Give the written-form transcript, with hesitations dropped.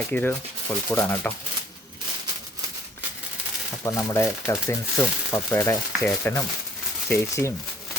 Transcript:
ഉണ്ടാക്കിയൊരു പുൽക്കൂടാണ് കേട്ടോ. അപ്പോൾ നമ്മുടെ കസിൻസും പപ്പയുടെ ചേട്ടനും ചേച്ചിയും.